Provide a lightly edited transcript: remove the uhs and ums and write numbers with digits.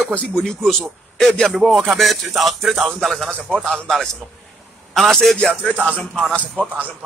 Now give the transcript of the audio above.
Kwasi Boni kuro so, ebi a mebɔ wɔn ka bɛyɛ $3,000 anaasɛ $4,000 no, anaasɛ ebi a £3,000 anaasɛ £4,000.